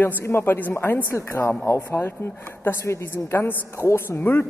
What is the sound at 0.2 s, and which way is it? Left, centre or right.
Speech, left.